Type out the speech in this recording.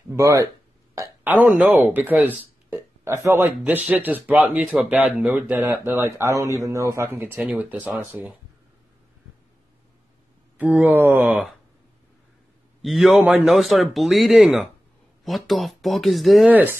But I don't know, because I felt like this shit just brought me to a bad mood that like, I don't even know if I can continue with this, honestly. Bruh. Yo, my nose started bleeding. What the fuck is this?